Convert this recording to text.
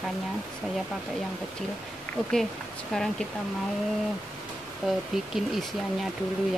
Makanya saya pakai yang kecil. Oke, sekarang kita mau bikin isiannya dulu ya.